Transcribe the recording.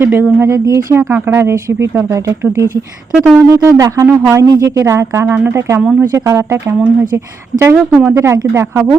বেগুন ভাজা দিয়েছি আর কাঁকড়ার রেসিপি তরকারিটা একটু দিয়েছি। তো তোমাদের তো দেখানো হয়নি যে রান্নাটা কেমন হয়েছে, কালারটা কেমন হয়েছে। যাই হোক, তোমাদের আগে দেখাবো।